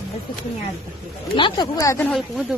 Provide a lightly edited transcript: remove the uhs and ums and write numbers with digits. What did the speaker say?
Maanta kugu aadan, hooyo, kuma.